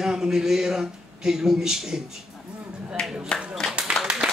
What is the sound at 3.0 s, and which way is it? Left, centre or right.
Clapping, centre.